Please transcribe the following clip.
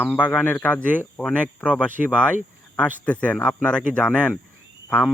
বাগানের কাজে অনেক প্রবাসী ভাই আসতেছেন, আপনারা কি জানেন? ফার্ম।